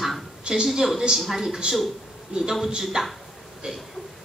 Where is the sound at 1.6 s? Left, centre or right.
Right.